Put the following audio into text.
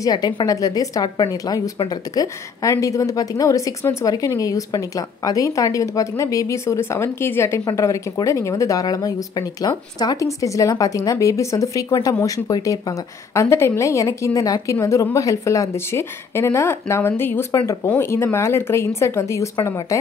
Attain பண்ணதுலேருந்தே start பண்ணிடலாம் use பண்ணுறதுக்கு. And இது வந்து பார்த்திங்கன்னா ஒரு 6 months வரைக்கும் நீங்கள் யூஸ் பண்ணிக்கலாம். அதையும் தாண்டி வந்து பார்த்திங்கன்னா பேபிஸ் ஒரு 7 kg attain பண்ணுற வரைக்கும் கூட நீங்கள் வந்து தாராளமாக யூஸ் பண்ணிக்கலாம். ஸ்டார்டிங் ஸ்டேஜ்லலாம் பார்த்தீங்கன்னா பேபிஸ் வந்து ஃப்ரீக்வெண்ட்டாக மோஷன் போயிட்டே இருப்பாங்க. அந்த டைமில் எனக்கு இந்த நாப்கின் வந்து ரொம்ப ஹெல்ப்ஃபுல்லாக இருந்துச்சு. என்னென்னா நான் வந்து யூஸ் பண்ணுறப்போ இந்த மேலே இருக்கிற இன்சர்ட் வந்து யூஸ் பண்ண மாட்டேன்.